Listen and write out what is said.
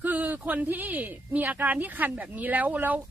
คือคนที่มีอาการที่คันแบบนี้แล้ว